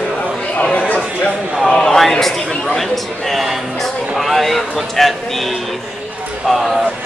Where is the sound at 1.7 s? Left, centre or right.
Centre.